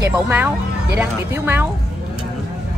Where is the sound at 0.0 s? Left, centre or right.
Centre.